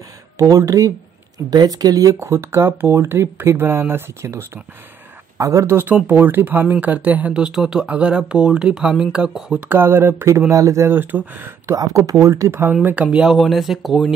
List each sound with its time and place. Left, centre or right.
0.4 s speech: right
1.5 s speech: right
2.1 s speech: right
5.4 s speech: right
6.1 s speech: right; by 9.6 s centre
9.7 s speech: right
10.5 s speech: right
10.9 s speech: right
11.6 s speech: right
12.8 s speech: centre
13.2 s speech: centre